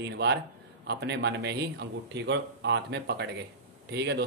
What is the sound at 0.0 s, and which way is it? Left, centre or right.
Speech, right.